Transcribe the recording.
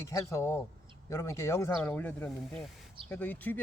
해서 여러분께 영상을 올려드렸는데, 그래도 이 뒤.